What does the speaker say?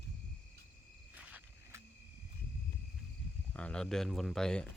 เราเดินวนไป